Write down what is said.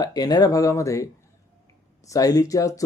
येणाऱ्या भागामध्ये सायलीच्या.